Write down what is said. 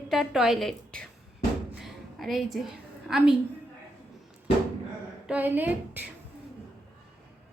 এটা টয়লেট, আর এই যে আমি টয়লেট।